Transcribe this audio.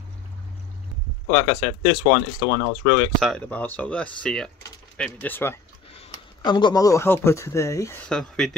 Like I said, this one is the one I was really excited about, so let's see it. Maybe this way. I haven't got my little helper today, so we